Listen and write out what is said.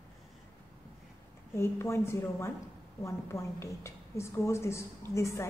8.01, 1.8. This goes this side.